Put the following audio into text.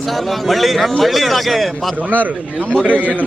మళ్ళీ మళ్ళీ ఇలాగే ఉన్నారు.